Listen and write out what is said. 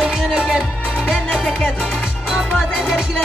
Önöket, benneteket abba az